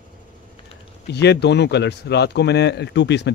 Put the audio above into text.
ये दोनों कलर्स रात को मैंने 2 पीस में।